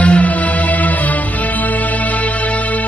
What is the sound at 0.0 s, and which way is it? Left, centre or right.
Music, left.